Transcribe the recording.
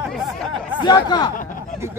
Siaka.